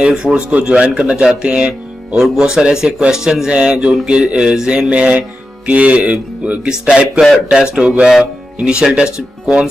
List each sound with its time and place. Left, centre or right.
0.0 s speech: centre